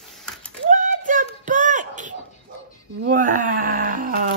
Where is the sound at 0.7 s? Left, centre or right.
Right.